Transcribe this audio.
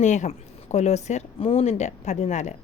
സ്നേഹം. കൊലോസ്യർ 3:14.